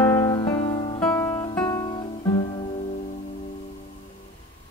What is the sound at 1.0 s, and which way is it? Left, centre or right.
Guitar, centre.